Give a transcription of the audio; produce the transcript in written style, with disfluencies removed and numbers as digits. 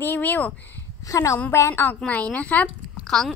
รีวิว ขนมแบรนด์ออกใหม่นะครับ ของ